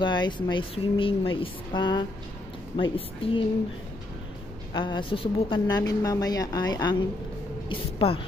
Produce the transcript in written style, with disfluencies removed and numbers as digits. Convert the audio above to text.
Guys, may swimming, may spa, may steam. Susubukan namin mamaya ay ang spa.